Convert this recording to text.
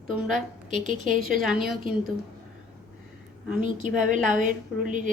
তোমরা কে কে খেয়েছো জানিও কিন্তু। আমি কিভাবে লাউয়ের ফুরুলি।